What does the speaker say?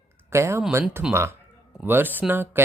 કયા મંથમાં, વર્ષના.